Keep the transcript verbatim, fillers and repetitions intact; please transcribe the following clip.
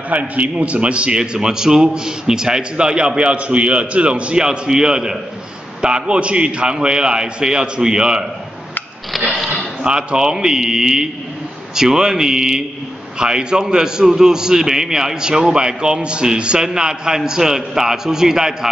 看题目怎么写，怎么出，你才知道要不要除以二。这种是要除以二的，打过去弹回来，所以要除以二。啊，同理，请问你海中的速度是每秒一千五百公尺，声呐探测打出去再弹。